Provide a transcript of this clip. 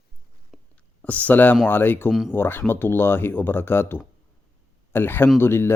അസ്സലാമു അലൈക്കും വറഹ്മത്തുള്ളാഹി വബറകാതുഹു. അൽഹംദുലില്ലാ.